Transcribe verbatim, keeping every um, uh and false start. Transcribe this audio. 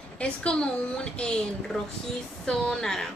Es como un en rojizo naranjo.